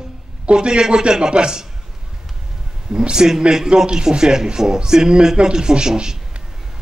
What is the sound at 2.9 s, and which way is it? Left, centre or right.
Speech, right.